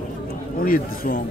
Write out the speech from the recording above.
17 so'm.